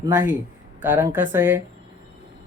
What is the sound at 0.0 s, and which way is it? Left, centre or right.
A man's voice, centre.